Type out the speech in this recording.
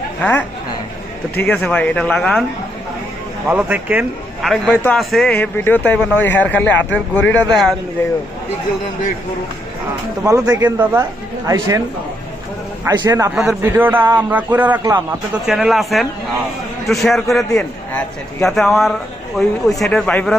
হ্যাঁ, তো ঠিক আছে ভাই, এটা লাগান, ভালো থাকেন। আরেক ভাই তো আছে, হে ভিডিও তাই না, ওই হ্যার খালি হাতের গড়িটা দেখা যাই হোক। তো ভালো থাকেন দাদা, আইসেন আইসেন। আপনাদের ভিডিওটা আমরা করে রাখলাম, আপনি তো চ্যানেলে আছেন, একটু শেয়ার করে দিন। আচ্ছা, ঠিক। যাতে আমার ওই সাইডের ভাই।